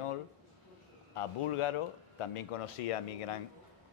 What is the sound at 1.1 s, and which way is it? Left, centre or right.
Speech, left.